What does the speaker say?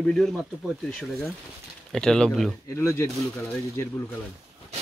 ভিডিওর মাত্র 3500 টাকা। এটা হলো ব্লু, এটা হলো jet blue colour, এই যে jet blue colour.